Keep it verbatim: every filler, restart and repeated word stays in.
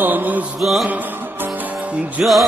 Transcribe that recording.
Aramızdan.